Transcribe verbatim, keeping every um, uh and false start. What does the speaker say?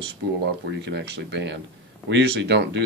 Spool up where you can actually band. We usually don't do